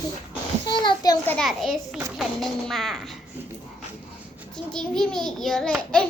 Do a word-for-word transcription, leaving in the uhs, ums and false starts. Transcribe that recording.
ใช่เราเตรียมกระดาษ เอ สี่ แผ่นหนึ่งมา จริงๆ พี่มีอีกเยอะเลย เอ้ย